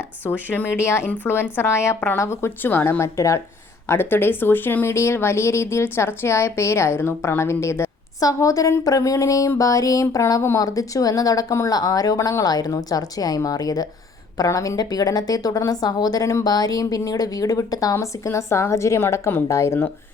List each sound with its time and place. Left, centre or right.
0.3 s a woman's voice: left
0.8 s a woman's voice: left
17.9 s speech: left